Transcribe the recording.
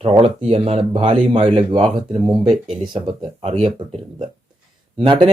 ട്രോളത്തി എന്നാണ് ബാലയുമായുള്ള വിവാഹത്തിന് മുമ്പേ എലിസബത്ത് അറിയപ്പെട്ടിരുന്നത്. നടനെ